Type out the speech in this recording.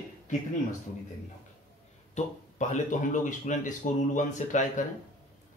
कितनी मजदूरी देनी होगी। तो पहले तो हम लोग स्टूडेंट इसको रूल 1 से ट्राई करें।